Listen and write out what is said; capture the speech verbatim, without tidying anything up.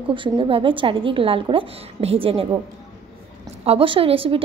খুব সুন্দরভাবে চারিদিক লাল করে ভেজে নেব। অবশ্যই রেসিপিটা।